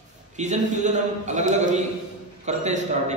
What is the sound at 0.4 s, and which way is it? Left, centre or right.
A man's voice, right.